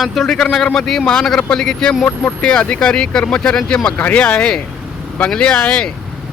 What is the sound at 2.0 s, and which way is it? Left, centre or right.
Speech, left.